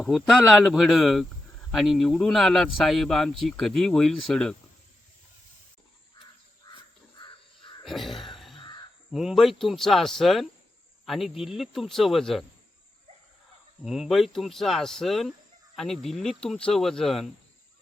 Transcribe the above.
होता लाल भडक आणि निवडून आलात साहेब, आमची कधी होईल सडक. मुंबईत तुमचं आसन आणि दिल्लीत तुमचं वजन. मुंबईत तुमचं आसन आणि दिल्लीत तुमचं वजन.